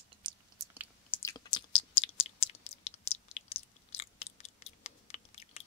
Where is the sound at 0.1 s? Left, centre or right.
Right.